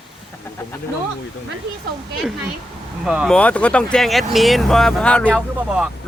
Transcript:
ผมก็นึกว่างูอยู่ตรงไหน มันที่ส่งแก๊สไหม หมอก็ต้องแจ้งแอดมินเพราะว่าถ้าลุง คือบ่บอก